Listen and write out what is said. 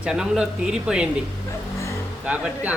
క్షణంలో తీరిపోయింది. కాబట్టి.